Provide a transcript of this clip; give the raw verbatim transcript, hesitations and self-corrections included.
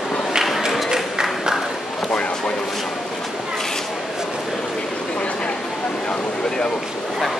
Point ah, point.